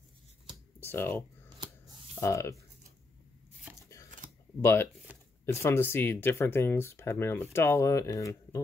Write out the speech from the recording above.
So, but it's fun to see different things. Padme Amidala, and oh,